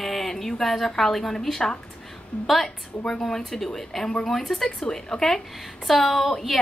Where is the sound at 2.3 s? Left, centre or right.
Left.